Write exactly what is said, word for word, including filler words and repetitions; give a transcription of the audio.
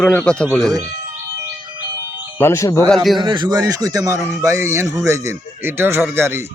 পূরণের কথা বলে মানুষের ভোগান্তি। আপনারা সুপারিশ করতে মারুম ভাই, ইয়ান ঘুরাই দেন, এটাও সরকারি।